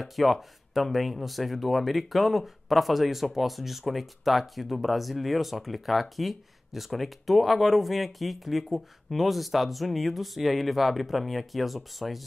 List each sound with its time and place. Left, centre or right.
0.0 s speech: centre